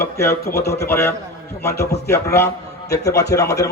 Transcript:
ঐক্যবদ্ধ হতে পারে। সম্মানিত উপস্থিতি, আপনারা দেখতে পাচ্ছেন আমাদের।